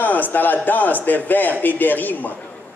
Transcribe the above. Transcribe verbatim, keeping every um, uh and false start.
Dans la danse des vers et des rimes.